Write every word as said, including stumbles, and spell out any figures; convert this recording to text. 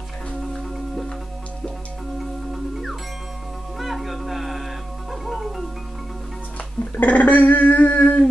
Mario time! Woohoo!